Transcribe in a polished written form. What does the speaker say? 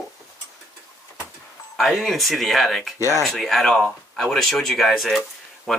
I didn't even see the attic, actually, at all. I would have showed you guys it when